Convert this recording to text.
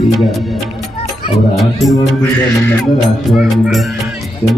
ಈಗ ಅವರ ಆಶೀರ್ವಾದದಿಂದ, ನಮ್ಮೆಲ್ಲರ ಆಶೀರ್ವಾದದಿಂದ.